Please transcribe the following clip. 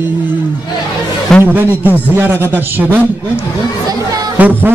Yiwdan iggin zziyara ɣa dar ccabab. Rxu